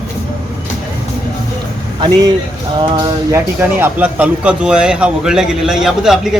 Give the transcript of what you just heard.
आणि या ठिकाणी आपला तालुका जो आहे हा वगळला गेलेला आहे, याबद्दल आपली काही